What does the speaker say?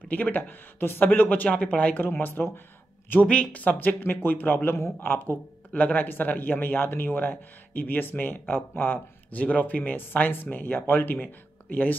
ठीक है बेटा, तो सभी लोग बच्चे यहाँ पे पढ़ाई करो, मस्त रहो। जो भी सब्जेक्ट में कोई प्रॉब्लम हो, आपको लग रहा है कि सर ये हमें याद नहीं हो रहा है, EVS में, जियोग्राफी में, साइंस में या पॉलिटी में या।